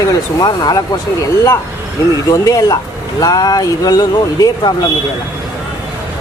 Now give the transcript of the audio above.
ಸುಮಾರು 4 ವರ್ಷದಿಂದ ಎಲ್ಲ ನಿಮ್ಗೆ ಇದೊಂದೇ ಅಲ್ಲ, ಎಲ್ಲ ಇದರಲ್ಲೂ ಇದೇ ಪ್ರಾಬ್ಲಮ್ ಇದೆಯಲ್ಲ.